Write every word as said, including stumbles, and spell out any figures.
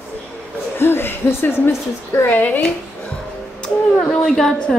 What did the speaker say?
Okay, this is Missus Gray. I haven't really got to